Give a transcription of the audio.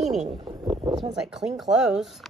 It smells like clean clothes.